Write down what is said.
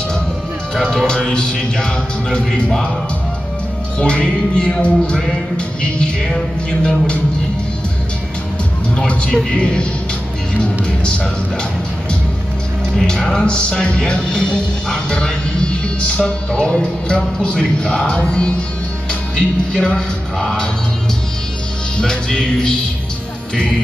Которые сидят на грибах, курение уже ничем не навредит. Но тебе, юное создание, я советую ограничиться только пузырьками и пирожками. Надеюсь, ты